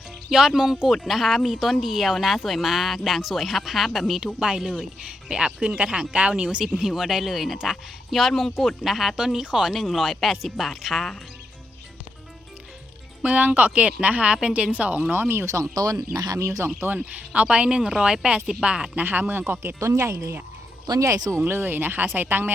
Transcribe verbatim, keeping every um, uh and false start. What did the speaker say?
ยอดมงกุฎนะคะ มีต้นเดียวนะสวยมาก ด่างสวยฮับฮับแบบนี้ทุกใบเลย ไปอัพขึ้นกระถาง เก้า นิ้ว สิบ นิ้วได้เลยนะจ๊ะ ยอดมงกุฎนะคะ ต้นนี้ขอ หนึ่งร้อยแปดสิบ บาทค่ะ เมืองเกาะเกร็ดนะคะ เป็นเจนสองเนาะมีอยู่ สอง ต้นนะคะ มีอยู่ สอง ต้น เอาไป หนึ่งร้อยแปดสิบ บาทนะคะ เมืองเกาะเกร็ดต้นใหญ่เลยอะต้นใหญ่สูงเลยนะคะไซตั้งแม่